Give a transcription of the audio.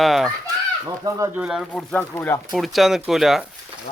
നോക്കാൻ കഴിയൂല, പിടിച്ചാൻ നിക്കൂല. പുടിച്ചാ നിക്കൂല.